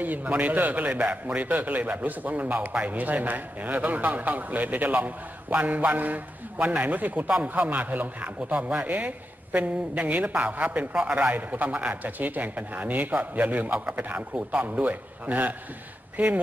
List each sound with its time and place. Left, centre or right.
0.0 s a man's voice: right